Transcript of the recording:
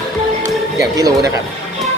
อย่างที่รู้นะครับ